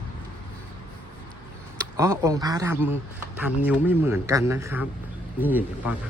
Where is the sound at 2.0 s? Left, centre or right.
Centre.